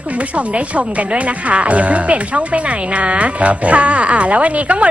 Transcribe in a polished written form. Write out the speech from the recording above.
คุณผู้ชมได้ชมกันด้วยนะคะอย่าเพิ่งเปลี่ยนช่องไปไหนนะ ครับผม ค่ะแล้ววันนี้ก็หมด